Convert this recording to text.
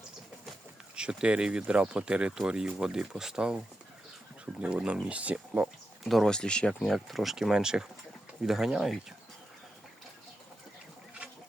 Чотири відра по території води поставив, щоб не в одному місці. Бо дорослі ще як не як трошки менших відганяють.